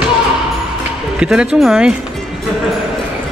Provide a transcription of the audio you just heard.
Kita lihat sungai.